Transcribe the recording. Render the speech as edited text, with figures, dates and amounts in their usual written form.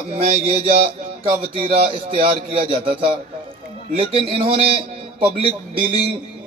मैं ये जा का वतीरा इख्तियार किया जाता था, लेकिन इन्होंने पब्लिक डीलिंग।